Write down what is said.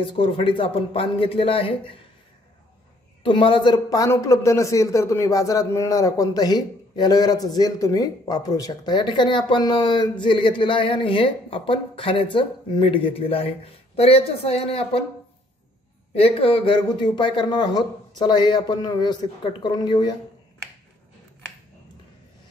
कोरफडीचं आपण पान घेतलेलं आहे. तुम्हाला जर पान उपलब्ध नसेल तर तुम्ही बाजारात मिळणारा कोणताही ॲलोवेराचं जेल तुम्ही वापरू शकता. या ठिकाणी आपण जेल घेतलेलं आहे आणि हे आपण खाण्याचं मीठ घेतलेलं आहे. तर याच्या सहाय्याने आपण एक घरगुती उपाय करणार आहोत. चला हे आपण व्यवस्थित कट करून घेऊया.